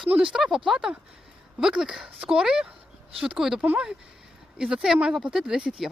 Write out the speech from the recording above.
Ну, не штраф, а плата. Виклик скорої, швидкої допомоги. І за це я маю заплатити 10 євро.